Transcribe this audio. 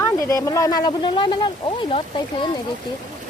เดี๋ยวๆ มันลอยมาแล้ว มันลอยมาแล้ว โอ้ย รถใส่พื้นเลยดิจิ